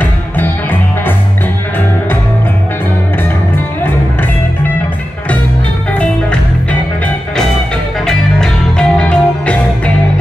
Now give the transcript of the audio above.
(no speech)